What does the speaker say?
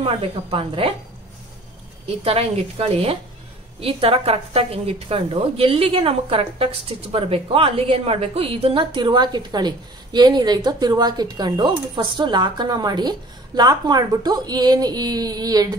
ಮಾಡ್ಬೇಕಪ್ಪ ಅಂದ್ರೆ ಈ ತರ ಹಿಂಗ್ ಇಟ್ಕೊಳ್ಳಿ. ಈ ತರ ಕರೆಕ್ಟಾಗಿ ಹಿಂಗ್ ಇಟ್ಕೊಂಡು ಎಲ್ಲಿಗೆ ನಮಗ್ ಕರೆಕ್ಟಾಗಿ ಸ್ಟಿಚ್ ಬರ್ಬೇಕೋ ಅಲ್ಲಿಗೆ ಏನ್ ಮಾಡ್ಬೇಕು, ಇದನ್ನ ತಿರುವಾಕಿ ಇಟ್ಕೊಳ್ಳಿ. ಏನಿದೈತೋ ತಿರುವಾಕಿ ಇಟ್ಕೊಂಡು ಫಸ್ಟ್ ಲಾಕನ್ನ ಮಾಡಿ, ಲಾಕ್ ಮಾಡ್ಬಿಟ್ಟು ಏನ್ ಈ ಎರಡು.